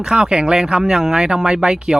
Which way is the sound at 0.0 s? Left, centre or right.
Centre.